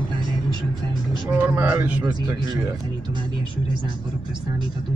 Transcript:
Erősen felhős. Normális vagy te hülye. Felé további esőre, záporokra számíthatunk.